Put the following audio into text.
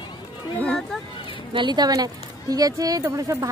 মেলিতে হবে না, ঠিক আছে। তোমরা সব।